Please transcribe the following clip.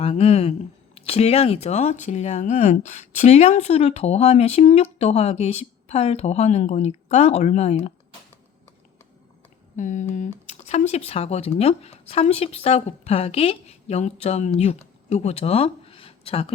양은 질량이죠. 질량은 질량수를 더하면 16 더하기 18 더하는 거니까 얼마예요? 34거든요. 34 곱하기 0.6 요거죠. 자,